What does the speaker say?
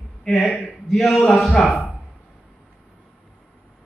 1 Ziaul Ashraf.